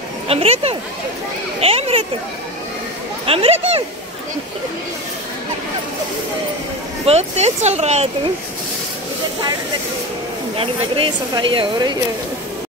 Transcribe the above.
अमृत, ए अमृत, अमृत, बहुत तेज चल रहा है तू। झाड़ू लग रही है, सफाई हो रही है।